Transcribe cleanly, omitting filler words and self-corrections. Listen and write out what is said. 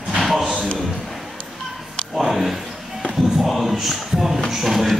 Ó Senhor, olha, tu fala-nos tão bem.